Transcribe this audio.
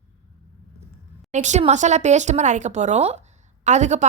Next masala paste மாதிரி அரைக்க போகிறோம். அதுக்கு.